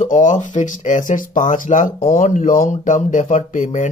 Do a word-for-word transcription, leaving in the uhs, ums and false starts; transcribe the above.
Of fixed assets पांच lakh on long term deferred payment.